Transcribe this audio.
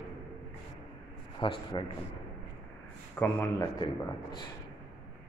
First bedroom, common latrine bath.